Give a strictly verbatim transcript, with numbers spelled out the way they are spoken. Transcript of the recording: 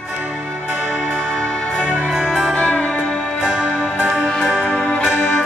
(no speech)